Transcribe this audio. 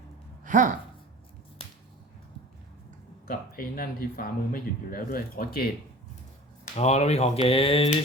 5 กับไอ้นั่นที่ฝ่ามือไม่หยุดอยู่แล้วด้วย ขอเกต อ๋อเรามีของเก๋